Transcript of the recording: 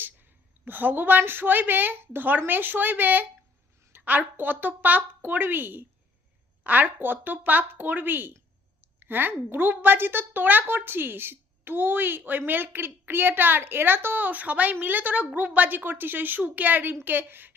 ভগবান সইবে, ধর্মে সইবে। আর কত পাপ করবি, আর কত পাপ করবি? হ্যাঁ, গ্রুপবাজি তো তোরা করছিস, তুই ওই মেল ক্রিয়েটার, এরা তো সবাই মিলে তোরা গ্রুপবাজি করছিস ওই সুকে আর রিমকে।